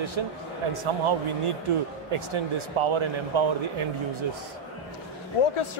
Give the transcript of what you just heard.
And somehow we need to extend this power and empower the end users. Walk us